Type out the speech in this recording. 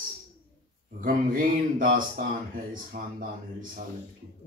गमगीन दास्तान है इस ख़ानदान रिसालत की।